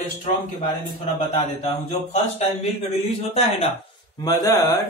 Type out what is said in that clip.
Colostrum के बारे में थोड़ा बता देता हूँ। जो first time milk release होता है ना, मदर।